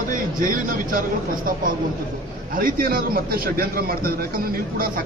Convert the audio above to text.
ಈ ಜೈಲಿನ ವಿಚಾರಗಳು ಪ್ರಸ್ತಾಪ ಆಗುವಂಥದ್ದು, ಆ ರೀತಿ ಏನಾದ್ರು ಮತ್ತೆ ಷಡ್ಯಂತ್ರ ಮಾಡ್ತಾ ಇದ್ರೆ? ಯಾಕಂದ್ರೆ ನೀವು ಕೂಡ.